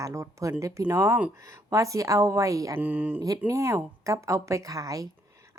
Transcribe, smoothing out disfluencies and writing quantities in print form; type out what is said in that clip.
รถเพิ่นเด้อพี่น้อง ว่าสิเอาไว้เฮ็ดแนวกับเอาไปขาย